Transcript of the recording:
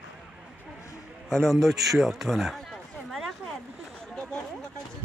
Mana unda tushyapti mana.